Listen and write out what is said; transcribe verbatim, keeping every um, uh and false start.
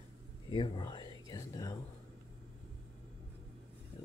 You're right, I guess now.